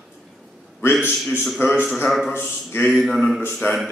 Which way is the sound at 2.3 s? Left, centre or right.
Left.